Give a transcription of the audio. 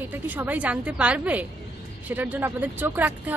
এটা কি সবাই জানতে পারবে? সেটার জন্য আপনাদের চোখ রাখতে হবে।